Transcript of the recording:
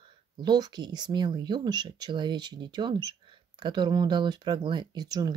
Ловкий и смелый юноша, человечий детеныш, которому удалось прогнать из джунглей.